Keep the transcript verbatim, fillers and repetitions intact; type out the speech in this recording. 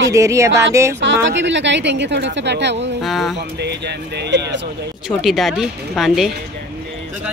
दे रही है बांधे। पापा के भी लगाई देंगे, थोड़ा सा बैठा है वो। हाँ, छोटी दादी बांधे।